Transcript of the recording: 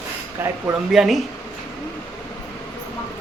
काय कोळंबी आणि.